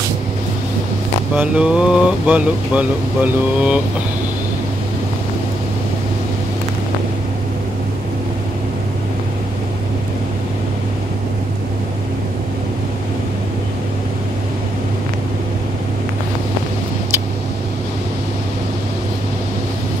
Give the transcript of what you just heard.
Balu, balu, balu, balu.